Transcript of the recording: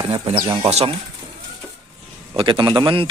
Banyak yang kosong. Oke teman-teman,